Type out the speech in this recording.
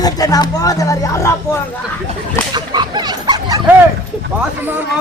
நான் போகாத வேற யாரா போவாங்க? ஏய், பாசமா.